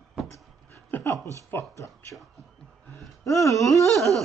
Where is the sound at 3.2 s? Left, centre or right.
Left.